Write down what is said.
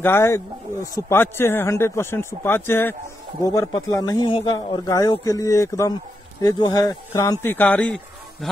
गाय सुपाच्य है, 100% सुपाच्य है, गोबर पतला नहीं होगा और गायों के लिए एकदम ये जो है क्रांतिकारी।